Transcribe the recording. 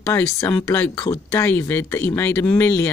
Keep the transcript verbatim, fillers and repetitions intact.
Boast some bloke called David that he made a million.